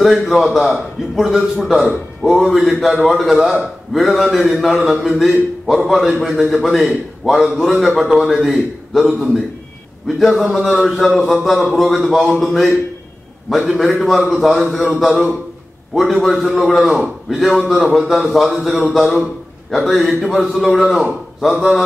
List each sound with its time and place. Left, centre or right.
0.0 s a man's voice: centre